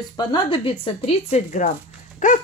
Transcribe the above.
Понадобится 30 грамм. Как